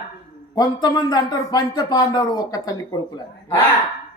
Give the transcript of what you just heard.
కొంతమంది అంటారు పంచ పాండవులు ఒక్క తల్లి కొడుకులని.